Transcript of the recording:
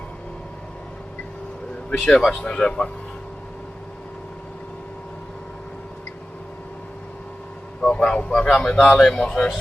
wysiewać ten rzepak. Dobra, uprawiamy dalej, może.